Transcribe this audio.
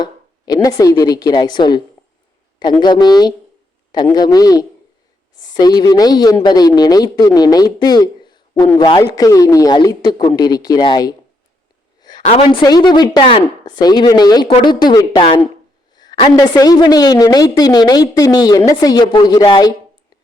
என்ன செய்திருக்கிறாய் சொல்? தங்கமே, தங்கமே, செய்வினை என்பதை நினைத்து நினைத்து உன் வாழ்க்கையை நீ அழித்துக் கொண்டிருக்கிறாய். அவன் செய்து விட்டான், செய்வினையை கொடுத்து விட்டான். அந்த செய்வினையை நினைத்து நினைத்து நீ என்ன செய்ய போகிறாய்?